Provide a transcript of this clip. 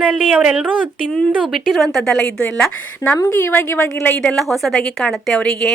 ಅಲ್ಲಿ ಅವರೆಲ್ಲರೂ ತಿಂದು ಬಿಟ್ಟಿರುವಂಥದ್ದಲ್ಲ ಇದು ಎಲ್ಲ. ನಮಗೆ ಇವಾಗಿಲ್ಲ ಇದೆಲ್ಲ ಹೊಸದಾಗಿ ಕಾಣುತ್ತೆ ಅವರಿಗೆ.